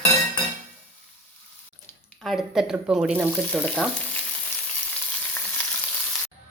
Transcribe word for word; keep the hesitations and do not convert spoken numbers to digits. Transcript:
അടുത്ത ട്രിപ്പും കൂടി നമുക്ക് ഇട്ട് കൊടുക്കാം.